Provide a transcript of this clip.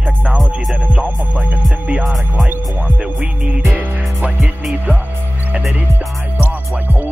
Technology that it's almost like a symbiotic life form, that we need it like it needs us, and that it dies off like old.